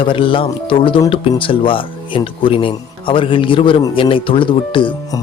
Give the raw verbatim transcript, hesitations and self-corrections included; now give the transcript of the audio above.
அவரெல்லாம் தொழுதுண்டு பின் செல்வார் என்று கூறினேன். அவர்கள் இருவரும் என்னை தொழுதுவிட்டு.